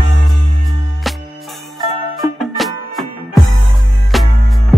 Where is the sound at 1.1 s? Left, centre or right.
Centre.